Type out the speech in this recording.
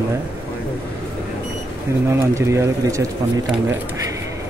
இருந்தாலும் 5 ரியாலுக்கு ரீசார்ஜ் பண்ணிட்டாங்க.